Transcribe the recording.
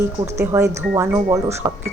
করতে হয়, ধোয়ানো বলো সব কিছু।